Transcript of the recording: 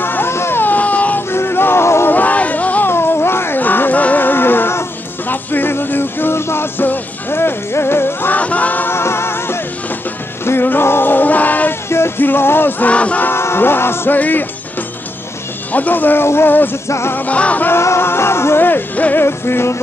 Oh, feeling all right, yeah, yeah. I feel too good myself, hey, yeah. Feeling all right, get you lost in what I say. I know there was a time I felt that way, yeah, feeling.